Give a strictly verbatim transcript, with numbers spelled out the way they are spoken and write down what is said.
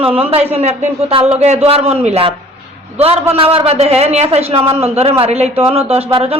ননন্দ আইছেন একদিন কো তার লগে দুয়ার মন মিলাত দুয়ার বনাবার বাদে হে নিয়ে চাইছিল আমার নন্দরে মারিলেই তো দশ বারো জন।